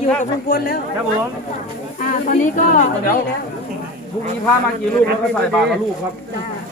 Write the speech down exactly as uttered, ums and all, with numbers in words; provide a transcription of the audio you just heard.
อยู่กับลุงพลแล้ว ครับผม อ่าตอนนี้ก็ พรุ่งนี้พามากี่รูปแล้วก็ใส่บาตรละรูปครับ